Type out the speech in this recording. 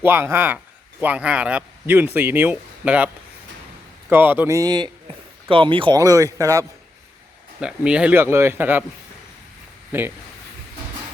กว้าง 5 กว้าง 5 นะครับ ยื่น 4 นิ้วนะครับ ก็ตัวนี้ ก็มีของเลยนะครับ เนี่ยมีให้เลือกเลยนะครับ นี่